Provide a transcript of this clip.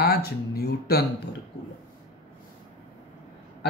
5 newton પર coulomb.